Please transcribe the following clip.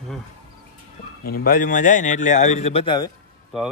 એની બાજુમાં જાય ને એટલે આવી રીતે બતાવે. તો.